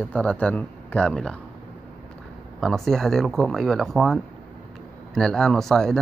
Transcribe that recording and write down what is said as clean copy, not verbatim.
سيطرة كاملة. فنصيحتي لكم أيها الأخوان من الآن وصاعدا.